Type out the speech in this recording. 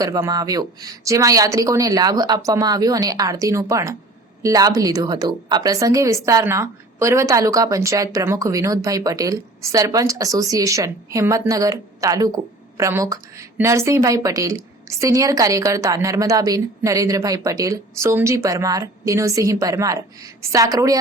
કરવામાં આવ્યો, જેમાં યાત્રિકોને લાભ આપવામાં આવ્યો અને આરતીનો પણ લાભ લીધો હતો. આ પ્રસંગે વિસ્તારના પૂર્વ તાલુકા પંચાયત પ્રમુખ વિનોદભાઈ પટેલ, સરપંચ એસોસિએશન હિંમતનગર તાલુકો પ્રમુખ નરસિંહભાઈ પટેલ, સિનિયર કાર્યકર્તા નર્મદાબેન નરેન્દ્રભાઈ પટેલ, સોમજી પરમાર, દિનોસિંહ પરમાર, સાકરોડિયા.